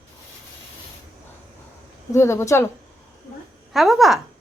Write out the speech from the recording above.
ধুয়ে দেবো, চলো। হ্যাঁ বাবা।